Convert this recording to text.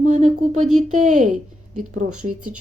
У мене купа дітей, відпрошується.